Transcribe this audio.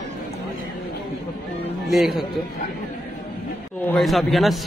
देख सकते हो। तो गाइस अभी क्या ना।